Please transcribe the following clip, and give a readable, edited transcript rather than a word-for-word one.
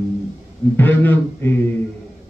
Bueno.